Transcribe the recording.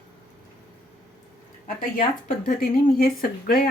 आता याच पद्धतीने मी हे सगळे.